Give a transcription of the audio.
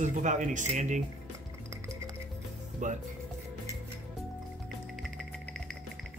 This is without any sanding, but.